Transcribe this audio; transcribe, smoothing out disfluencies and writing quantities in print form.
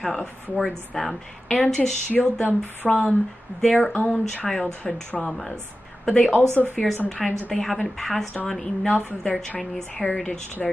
Affords them and to shield them from their own childhood traumas. But they also fear sometimes that they haven't passed on enough of their Chinese heritage to their